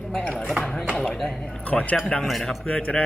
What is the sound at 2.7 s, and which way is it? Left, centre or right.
Speech, left.